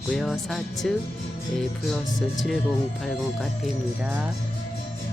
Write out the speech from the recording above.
고요. 4층 A 플러스 7080 카페입니다.